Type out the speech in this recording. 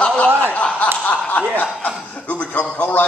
All right. Yeah. Who become co-writers.